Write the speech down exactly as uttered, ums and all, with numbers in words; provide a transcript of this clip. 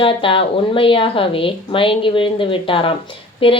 சுஜாதா உண்மையாகவே மயங்கி விழுந்து விட்டாராம். பிறகு.